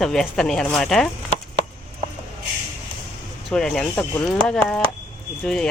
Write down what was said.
తవ్వేస్తున్నాయి అనమాట. చూడండి ఎంత గుల్లగా.